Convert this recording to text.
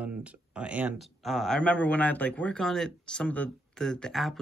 And I remember when I'd like work on it, some of the app